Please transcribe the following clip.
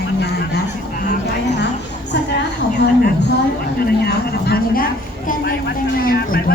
งานด้านสุขภาพได้นะคะสักการะขอพรหลวงพ่อรุ่งอรุณนะคะขอพรทางด้านการเงินการงานเปิดตัว